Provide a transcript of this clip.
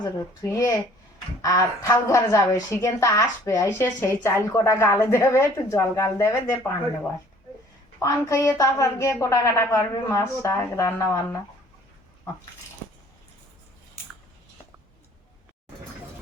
থুয়ে আর ঠাকুর ঘরে যাবে, সেখান তো আসবে, এসে সেই চাল কটা গালে দেবে, একটু জল গাল দেবে, দিয়ে পান নেবে। পান খাইয়ে তারপর গিয়ে কোটা কাটা করবে, মাছ শাক রান্না বান্না।